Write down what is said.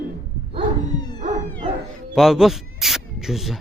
Barbos gözəl.